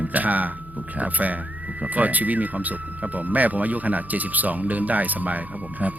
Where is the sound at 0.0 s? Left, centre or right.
Right.